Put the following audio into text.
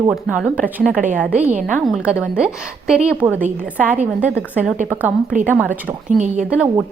ஒட்டினாலும் பிரச்சனை கிடையாது. ஏன்னா உங்களுக்கு அது வந்து தெரிய போகிறது இல்லை. சாரீ வந்து அதுக்கு செல்லோ டேப்பை கம்ப்ளீட்டாக மறைச்சிடும். நீங்கள் எதில்